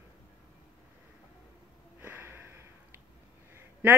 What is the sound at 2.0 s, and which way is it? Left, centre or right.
Sniff, right.